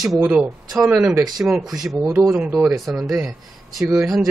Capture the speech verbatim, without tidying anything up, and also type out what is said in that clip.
구십오 도, 처음에는 맥시멈 구십오 도 정도 냈었는데 지금 현재